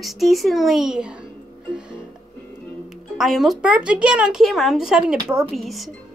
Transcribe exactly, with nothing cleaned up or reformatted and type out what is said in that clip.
Decently. I almost burped again on camera. I'm just having the burpees.